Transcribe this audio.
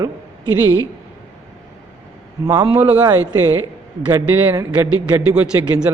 ఇది మామూలుగా అయితే గడ్డికొచ్చే గింజలు.